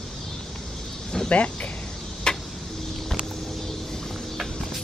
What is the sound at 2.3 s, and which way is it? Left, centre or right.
Tick-tock, left.